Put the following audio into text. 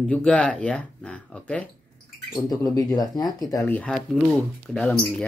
Juga ya. Nah, oke. Untuk lebih jelasnya kita lihat dulu ke dalam ya.